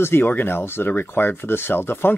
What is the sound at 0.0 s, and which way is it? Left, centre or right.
Speech, left.